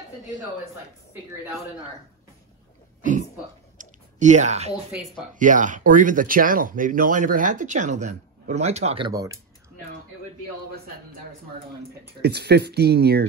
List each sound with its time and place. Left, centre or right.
3.0 s a sound: right
5.3 s speech: right; by 9.4 s centre
12.2 s speech: right